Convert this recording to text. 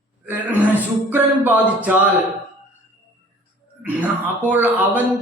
ശുക്രൻ ബാധിച്ചാൽ അപ്പോൾ അവൻ